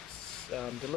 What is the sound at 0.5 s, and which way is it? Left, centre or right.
Speech, centre.